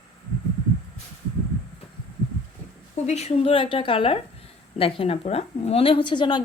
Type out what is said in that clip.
খুবই সুন্দর একটা কালার। দেখেন আপুরা, মনে হচ্ছে যেন।